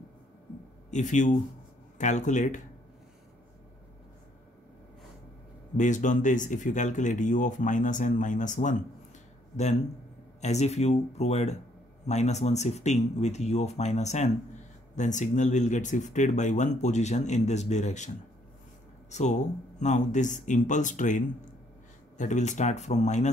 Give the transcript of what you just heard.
If you calculate based on this, if you calculate u of minus n minus 1, then as if you provide minus 1 shifting with u of minus n, then signal will get shifted by one position in this direction. So now this impulse train that will start from minus